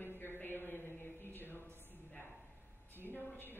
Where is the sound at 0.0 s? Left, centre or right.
Left.